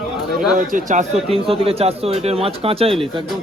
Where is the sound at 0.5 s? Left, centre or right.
Right.